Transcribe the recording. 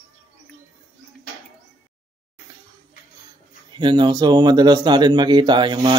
Yan, no? So madalas natin makita yung mga